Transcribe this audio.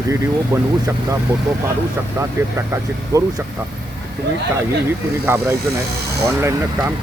Video बनवू शकता, photo काढू शकता, ते प्रकाशित करू शकता. तुम्ही काहीही कुणी घाबरायचं नाही. ऑनलाईननं काम.